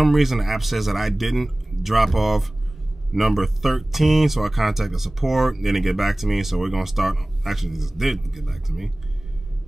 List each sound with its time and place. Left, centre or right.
0.0 s speech: centre